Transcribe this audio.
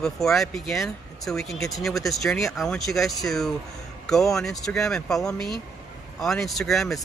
Before I begin, so we can continue with this journey, I want you guys to go on Instagram and follow me. On Instagram, it's